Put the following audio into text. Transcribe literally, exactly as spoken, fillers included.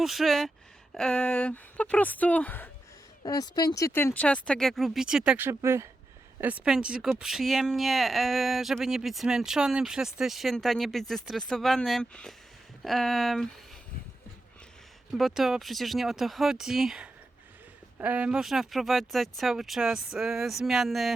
E, po prostu e, spędźcie ten czas tak, jak lubicie, tak żeby spędzić go przyjemnie, e, żeby nie być zmęczonym przez te święta, nie być zestresowanym, e, bo to przecież nie o to chodzi. E, Można wprowadzać cały czas e, zmiany.